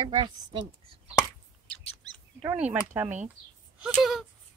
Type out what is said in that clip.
Your breath stinks. Don't eat my tummy.